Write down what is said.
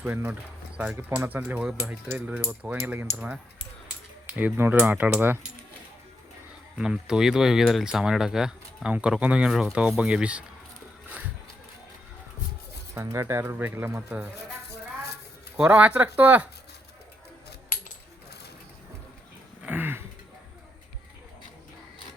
ಏನು ನೋಡ್ರಿ, ಸಾರಿಗೆ ಫೋನ್ ಹಚ್ಚಂತ್ಲಿ ಹೋಗಿ ಐತ್ರಿ ಇಲ್ರಿ, ಇವತ್ತು ಹೋಗಂಗಿಲ್ಲ ಏನ್ರಿ ನಾ. ಇದು ನೋಡ್ರಿ ಆಟ ಆಡ್ದ. ನಮ್ಮ ತೊಯ್ದು ಹೋಗಿದಾರೆ ಇಲ್ಲಿ ಸಾಮಾನು ಇಡಕ್ಕೆ. ಅವ್ನು ಕರ್ಕೊಂಡು ಹೋಗ್ಯಾನ್ರಿ, ಹೋಗ್ತಾ ಒಬ್ಬಂಗೆ ಎಬಿಸ್. ಸಂಗಟ ಯಾರು ಬೇಕಿಲ್ಲ ಮತ್ತು. ಕೊರ ಹಾಚ್ರಕ್ತವ.